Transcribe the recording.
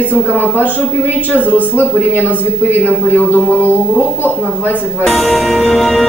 Підсумками першого півріччя зросли порівняно з відповідним періодом минулого року на 22.